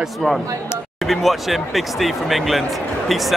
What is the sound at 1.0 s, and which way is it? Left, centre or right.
Speech, centre.